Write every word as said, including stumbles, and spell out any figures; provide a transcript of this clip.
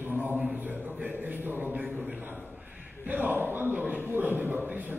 Económico, etcétera. Ok, esto lo dejo de lado. Pero cuando los curas me bautizan